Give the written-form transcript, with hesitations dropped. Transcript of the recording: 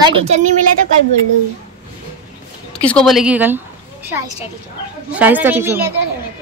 Teacher नहीं मिले तो कल बोल दूंगी। किसको बोलेगी कल? शाइस्ता टीचर। शाइस्ता टीचर।